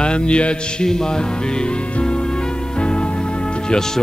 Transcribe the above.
And yet she might be just.